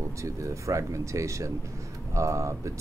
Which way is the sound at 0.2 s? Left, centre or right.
Right.